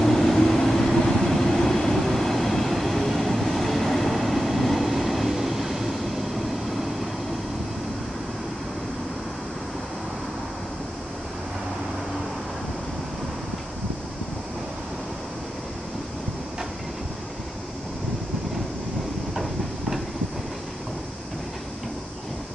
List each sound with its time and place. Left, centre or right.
0.0 s vehicle: centre